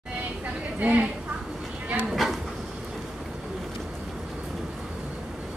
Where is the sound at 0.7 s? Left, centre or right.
Right.